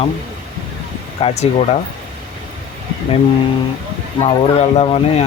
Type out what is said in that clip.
కాచిగూడ. మేము మా ఊరు వెళ్దామని.